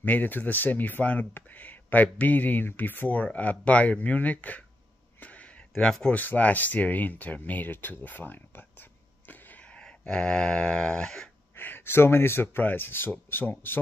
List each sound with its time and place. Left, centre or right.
0.0 s speech: left
5.2 s a sound: centre
6.1 s speech: centre
11.5 s speech: left